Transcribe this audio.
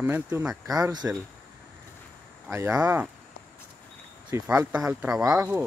Una cárcel. Allá, si faltas al trabajo,